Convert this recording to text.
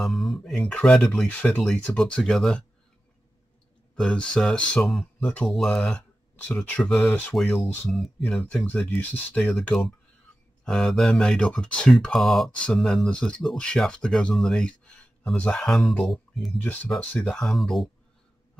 Incredibly fiddly to put together. There's some little sort of traverse wheels and, you know, things they'd use to steer the gun. They're made up of two parts, and then there's a little shaft that goes underneath, and there's a handle. You can just about see the handle.